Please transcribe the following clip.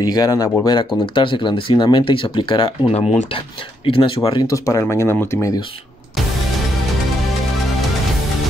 Llegaran a volver a conectarse clandestinamente y se aplicará una multa. Ignacio Barrientos para el Mañana Multimedios.